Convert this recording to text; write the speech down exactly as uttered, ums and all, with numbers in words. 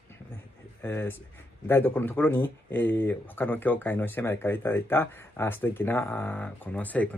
えー、台所のところに、えー、他の教会の姉妹からいただいたあ素敵なあこの聖句。